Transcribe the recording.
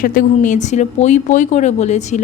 সাথে ঘুমিয়েছিল, পই পই করে বলেছিল।